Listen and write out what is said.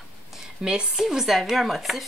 Mais si vous avez un motif